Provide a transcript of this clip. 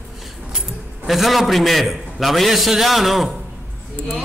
Eso es lo primero. ¿Lo habéis hecho ya o no? Sí.